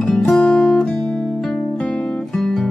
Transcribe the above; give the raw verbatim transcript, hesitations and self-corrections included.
(no speech)